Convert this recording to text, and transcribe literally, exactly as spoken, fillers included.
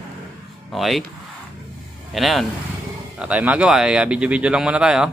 Okay? Yan na yun. Wala tayong magawa. Kaya video-video lang muna tayo.